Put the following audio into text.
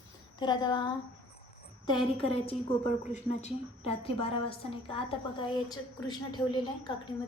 तर आता तयारी करायची गोपाळ कृष्णाची रात्री 12 वाजता नाही का. आता बघा, याच्यात कृष्ण ठेवलेला आहे काकडीमध्ये.